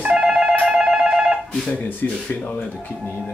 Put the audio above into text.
This I can see the faint outline of the kidney.